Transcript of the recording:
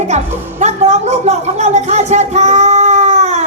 กับนักร้องรูปหล่อของเราเลยค่ะเชิญค่ะ